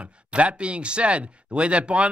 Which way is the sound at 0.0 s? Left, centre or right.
Right.